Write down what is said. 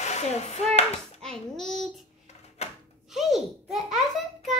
So first I need, hey, but I don't got